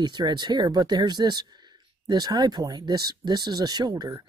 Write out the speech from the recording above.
Threads here, but there's this high point. This is a shoulder.